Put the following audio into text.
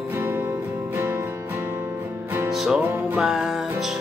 So much.